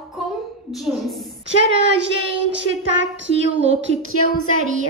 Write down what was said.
Com jeans. Tcharam, gente! Tá aqui o look que eu usaria.